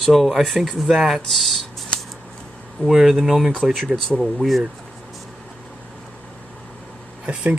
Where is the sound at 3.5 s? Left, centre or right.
Centre.